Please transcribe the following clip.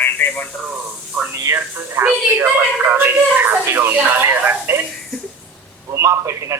అంటే ఏమంటారు, కొన్ని ఇయర్స్ హ్యాపీగా బతకాలి, హ్యాపీగా ఉండాలి అని అంటే ఉమా పెట్టిన.